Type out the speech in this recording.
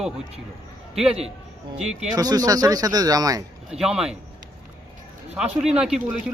হচ্ছিল, ঠিক আছে, যে কেমন শ্বশুর শাশুড়ির সাথে জামাই। জামাই শাশুড়ি নাকি বলেছিল।